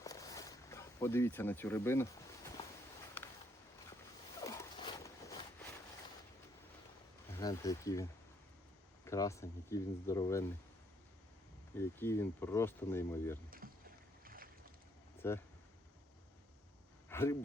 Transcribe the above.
Подивіться на цю рибину. Гляньте, який він красень, який він здоровенний, який він просто неймовірний. Це гриб.